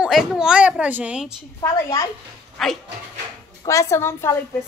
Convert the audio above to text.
Ele não olha pra gente. Fala aí, ai. Ai. Qual é seu nome? Fala aí, pessoal.